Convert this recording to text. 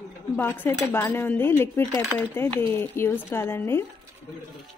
Box అయితే బాగానే ఉంది. లిక్విడ్ టైప్ అయితే ఇది యూజ్ కాదండి.